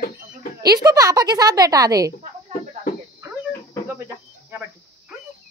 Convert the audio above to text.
इसको पापा के साथ बैठा दे।